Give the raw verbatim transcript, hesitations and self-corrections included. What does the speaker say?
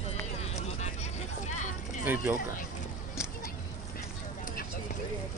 Эй, белка.